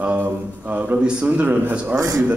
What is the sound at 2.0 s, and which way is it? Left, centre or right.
Speech, right.